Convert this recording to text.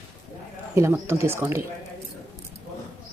ఇలా మొత్తం తీసుకోండి.